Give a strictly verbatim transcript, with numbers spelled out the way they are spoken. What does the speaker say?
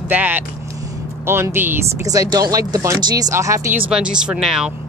That on these because I don't like the bungees. I'll have to use bungees for now.